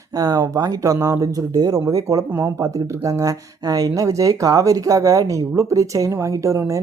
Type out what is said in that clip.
வாங்கிட்டு வந்தான் அப்படின்னு சொல்லிட்டு ரொம்பவே குழப்பமாகவும் பார்த்துக்கிட்டு இருக்காங்க. என்ன விஜய், காவேரிக்காக நீ இவ்வளோ பெரிய செயின் வாங்கிட்டு வருவேன்னு.